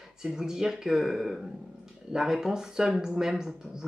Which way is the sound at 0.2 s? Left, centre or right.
Centre.